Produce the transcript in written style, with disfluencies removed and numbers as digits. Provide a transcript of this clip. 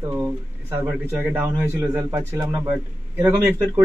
তো সার্ভার কিছু আগে ডাউন হয়েছিল, রেজাল্ট পাচ্ছিলাম না, বাট এরকমই এক্সপেক্ট।